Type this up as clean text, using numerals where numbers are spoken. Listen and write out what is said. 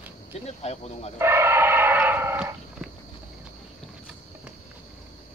今天太活动啊！这。